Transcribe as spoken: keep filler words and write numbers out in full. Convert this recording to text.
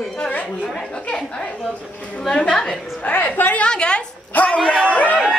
All right, all right, okay, all right, well, we'll let him have it. All right, party on, guys. All right.